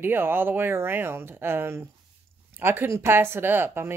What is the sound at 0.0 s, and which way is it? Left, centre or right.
Speech, right.